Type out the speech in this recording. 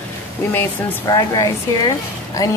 We made some fried rice here. Onion.